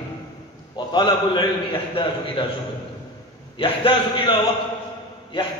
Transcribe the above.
وطلب العلم يحتاج إلى جهد، يحتاج إلى وقت، يحتاج.